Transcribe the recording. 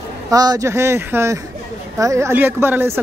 जो है अली अकबर।